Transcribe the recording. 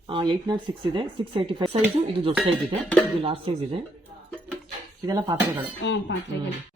806 ಇದೆ, 685 ಸೈಜು. ಇದು ದೊಡ್ಡ ಸೈಜ್ ಇದೆ, ಇದು ಲಾರ್ಜ್ ಸೈಜ್ ಇದೆ. ಇದೆಲ್ಲ ಪಾತ್ರೆಗಳು. ಹ್ಞೂ, ಪಾತ್ರೆಗಳು.